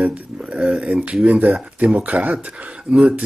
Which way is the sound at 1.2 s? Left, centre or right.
Right.